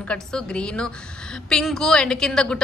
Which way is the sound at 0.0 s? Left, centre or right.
Centre.